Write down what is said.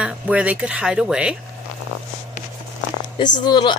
Where they could hide away. This is a little